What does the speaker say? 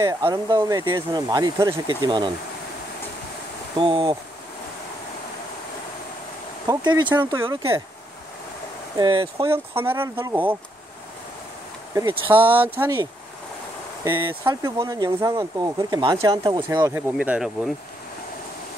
아름다움에 대해서는 많이 들으셨겠지만은 또 도깨비처럼 또 이렇게 소형 카메라를 들고 이렇게 찬찬히 살펴보는 영상은 또 그렇게 많지 않다고 생각을 해봅니다, 여러분.